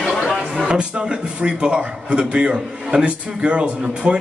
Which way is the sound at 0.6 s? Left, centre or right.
Right.